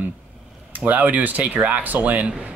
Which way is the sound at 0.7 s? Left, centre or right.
Right.